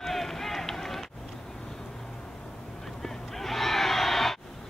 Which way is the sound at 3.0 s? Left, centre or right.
Centre.